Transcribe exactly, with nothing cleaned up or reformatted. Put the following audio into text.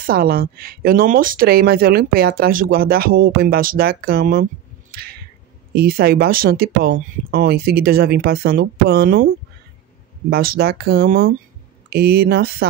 Sala. Eu não mostrei, mas eu limpei atrás do guarda-roupa, embaixo da cama. E saiu bastante pó. Ó, em seguida já vim passando o pano embaixo da cama e na sala.